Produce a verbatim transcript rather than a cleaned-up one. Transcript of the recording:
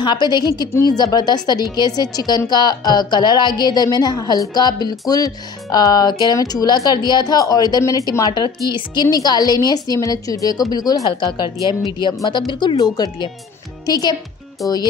यहाँ पे देखें कितनी ज़बरदस्त तरीके से चिकन का आ, कलर आ गया। इधर मैंने हल्का बिल्कुल क्या नाम है चूल्हा कर दिया था और इधर मैंने टमाटर की स्किन निकाल लेनी है, इसलिए मैंने चूल्हे को बिल्कुल हल्का कर दिया है, मीडियम मतलब बिल्कुल लो कर दिया, ठीक है। तो ये।